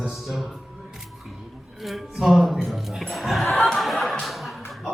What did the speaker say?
아시죠? 서한테 감사.